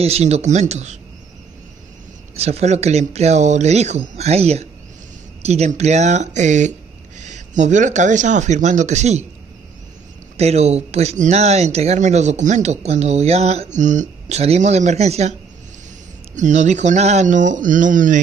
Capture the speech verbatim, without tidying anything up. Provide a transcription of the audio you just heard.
Sin documentos. Eso fue lo que el empleado le dijo a ella. Y la empleada eh, movió la cabeza afirmando que sí. Pero pues nada de entregarme los documentos. Cuando ya mm, salimos de emergencia, no dijo nada, no, no me